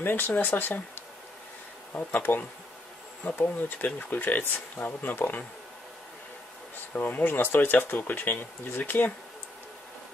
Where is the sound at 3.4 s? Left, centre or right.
Left.